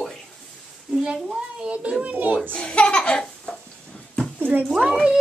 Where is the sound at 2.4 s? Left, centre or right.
Centre.